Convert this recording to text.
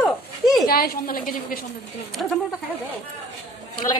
কি? যাই, সন্ধ্যা লেগে যাবে, সন্ধ্যা দিতে লাগবে। খাইয়া যাও। সন্ধ্যা।